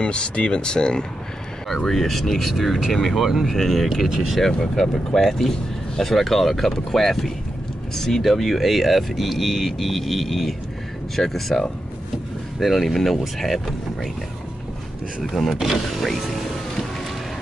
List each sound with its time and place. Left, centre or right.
0.0 s speech: left
1.9 s speech: centre
3.2 s speech: centre
15.2 s speech: centre